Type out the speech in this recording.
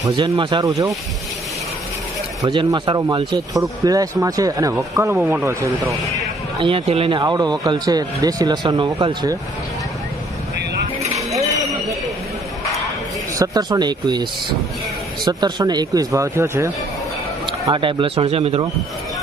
વજનમાં સારું છે, વજનમાં સારો માલ છે, થોડુંક પીળાશમાં છે અને વકલ બહુ મોટો છે મિત્રો. અહીંયાથી લઈને આવડો વકલ છે, દેશી લસણનો વકલ છે. 1721, 1721 ભાવ થયો છે. આ ટાઈપ લસણ છે મિત્રો.